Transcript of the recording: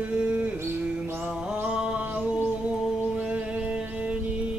馬越に。